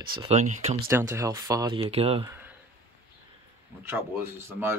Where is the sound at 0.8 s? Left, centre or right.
Centre.